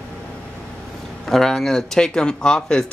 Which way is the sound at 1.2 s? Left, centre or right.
Centre.